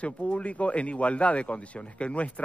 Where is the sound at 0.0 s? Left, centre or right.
Left.